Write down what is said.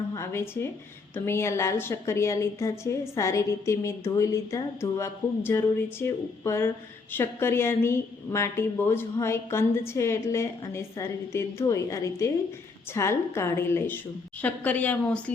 આવે છે. તો મેં અહીંયા લાલ શક્કરિયા લીધા છે. સારી રીતે મેં ધોઈ લીધા. ધોવા ખૂબ જરૂરી છે. ઉપર શક્કરિયાની માટી બહુ જ હોય, કંદ છે એટલે. અને સારી રીતે ધોઈ આ રીતે છાલ કાઢી લઈશું. શક્કરિયા મોસ્ટલી.